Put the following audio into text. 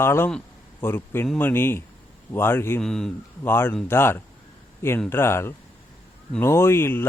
காலம் ஒரு பெண்மணி வாழ்ந்தார் என்றால் நோய்.